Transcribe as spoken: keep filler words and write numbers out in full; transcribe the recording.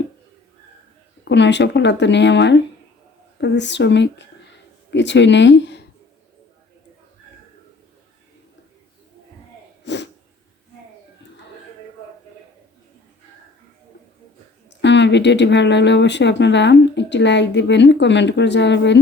কোনো সফলতা নেই, আমার পারিশ্রমিক কিছুই নেই। আমার ভিডিওটি ভালো লাগলে অবশ্যই আপনারা একটি লাইক দিবেন, কমেন্ট করে জানাবেন।